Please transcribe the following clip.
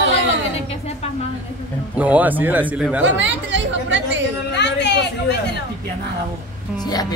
Tiene que sepas más. No, así era, así le nada. Comételo, hijo, apúrate. Comételo.